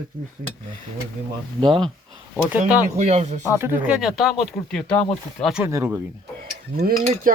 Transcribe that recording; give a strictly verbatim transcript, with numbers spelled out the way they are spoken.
Висить, нахуй, возле маски. Да. Оце Та він там. А Ніхуя вже щось не ти тут Кеня робить. Там открутив, там открутив. А чого не робив він? Ну, він не.